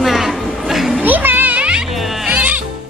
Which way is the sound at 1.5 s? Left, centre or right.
Right.